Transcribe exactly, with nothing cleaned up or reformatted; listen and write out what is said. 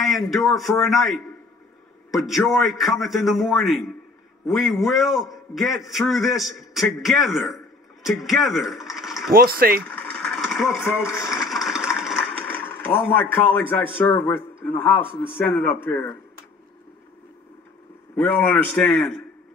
Endure for a night, but joy cometh in the morning. We will get through this together. Together. We'll see. Look, folks, all my colleagues I serve with in the House and the Senate up here, we all understand.